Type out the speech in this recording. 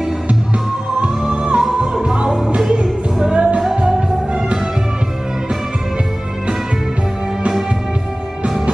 流天上。